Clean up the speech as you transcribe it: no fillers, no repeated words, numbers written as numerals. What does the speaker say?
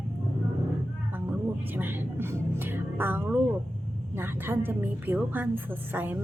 บางรูปใช่ไหม บางรูปนะท่านจะมีผิวพรรณสดใส